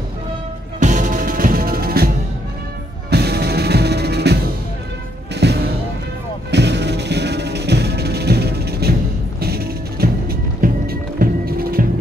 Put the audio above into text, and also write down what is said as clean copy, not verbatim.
(no speech)